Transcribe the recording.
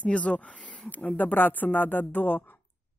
Снизу добраться надо до.